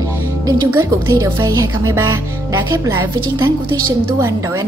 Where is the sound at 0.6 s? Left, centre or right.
Centre.